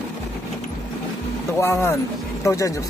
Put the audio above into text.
Tuangan, to jan.